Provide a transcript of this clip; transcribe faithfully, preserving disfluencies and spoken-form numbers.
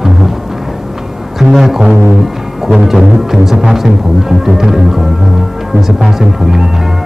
นะฮะ ขั้นแรกคง ควรจะนึกถึงสภาพเส้นผมของตัวท่านเองก่อนว่ามีสภาพเส้นผมอย่างไร